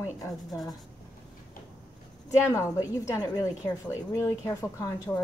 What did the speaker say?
Point of the demo, but you've done it really carefully, really careful contour.